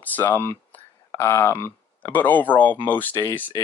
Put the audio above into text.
Some, but overall, most days